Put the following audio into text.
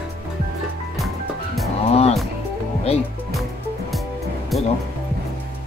Yan. Okay. Yun, oh.